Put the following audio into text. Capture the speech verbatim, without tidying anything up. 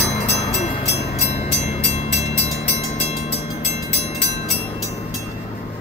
(no speech)